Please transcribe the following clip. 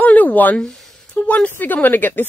Only one fig I'm gonna get this.